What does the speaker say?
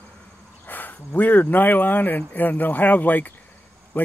Weird nylon, and they'll have like